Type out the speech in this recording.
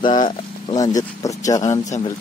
Kita lanjut perjalanan sambil.